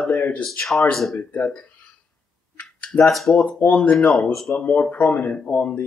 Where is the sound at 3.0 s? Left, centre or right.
Centre.